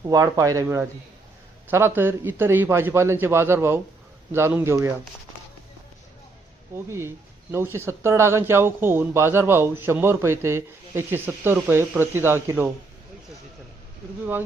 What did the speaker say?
वाढ पाहायला मिळाली. चला तर इतरही भाजीपाल्यांचे बाजारभाव जाणून घेऊया. कोबी 970 डागांची आवक होऊन बाजारभाव 100 रुपये ते 170 रुपये प्रति 10 किलो. हिरवी वांगी.